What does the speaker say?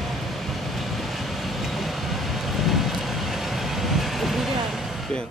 Obrigadu.